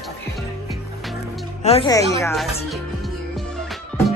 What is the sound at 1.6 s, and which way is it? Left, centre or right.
Speech, centre.